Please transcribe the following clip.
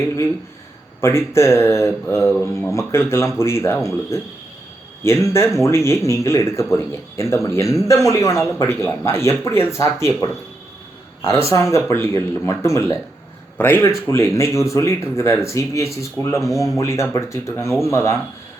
கேள்வி படித்த மக்களுக்கெல்லாம் புரியுதா உங்களுக்கு? எந்த மொழியை நீங்கள் எடுக்க போகிறீங்க? எந்த மொழி வேணாலும் படிக்கலாம்னா எப்படி அது சாத்தியப்படும்? அரசாங்க பள்ளிகள் மட்டும் இல்லை, ப்ரைவேட் ஸ்கூலில் இன்றைக்கி ஒரு சொல்லிகிட்டு இருக்கிறாரு, சிபிஎஸ்சி ஸ்கூலில் 3 மொழி தான் படிச்சுட்டு இருக்காங்க. உண்மைதான்.